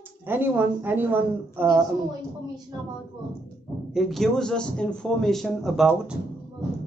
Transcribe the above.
Anyone? Gives more information about verb. It gives us information about.